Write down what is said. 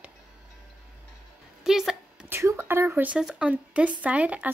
There's two other horses on this side as